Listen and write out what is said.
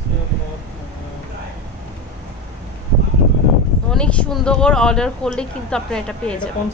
অনেক সুন্দর, অর্ডার করলে কিন্তু আপনারা এটা পেয়ে যাবেন।